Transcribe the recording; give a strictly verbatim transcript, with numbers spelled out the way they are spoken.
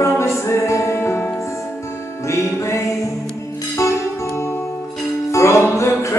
Promises we made from the.